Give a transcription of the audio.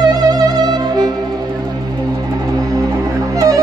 (no speech)